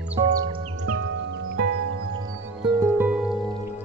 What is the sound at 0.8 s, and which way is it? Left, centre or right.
Music, right.